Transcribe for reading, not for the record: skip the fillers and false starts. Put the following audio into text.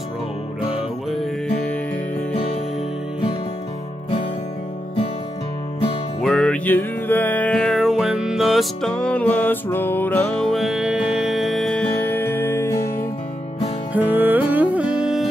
Rolled away? Were you there when the stone was rolled away?